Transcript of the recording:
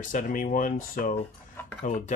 Sending me one, so I will